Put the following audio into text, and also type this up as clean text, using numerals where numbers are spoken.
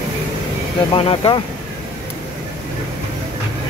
Ustedes van acá.